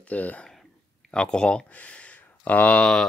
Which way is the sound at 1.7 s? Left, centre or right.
Left.